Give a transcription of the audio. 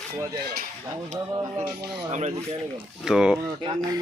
তো।